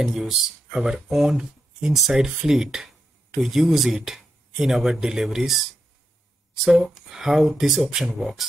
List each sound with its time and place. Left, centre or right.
0.0 s speech: centre
6.6 s speech: centre